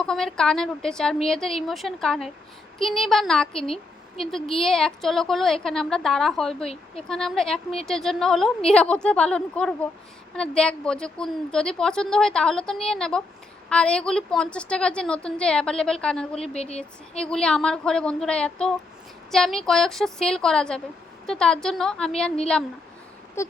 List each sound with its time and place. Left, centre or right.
0.0 s a woman's voice: centre
16.6 s speech: left
17.2 s a woman's voice: centre
23.4 s a sound: centre